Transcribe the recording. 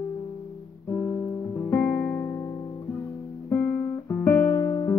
(no speech)